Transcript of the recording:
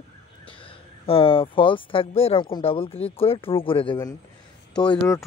False থাকবে, এরকম double click করে ট্রু করে দেবেন। তো এগুলো।